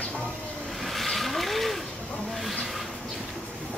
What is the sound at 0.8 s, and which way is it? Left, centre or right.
Vehicle, centre.